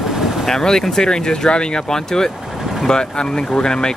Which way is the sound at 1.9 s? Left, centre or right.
Centre.